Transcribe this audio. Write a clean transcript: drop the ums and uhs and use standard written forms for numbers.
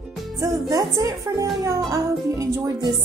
So that's it for now, y'all. I hope you enjoyed this.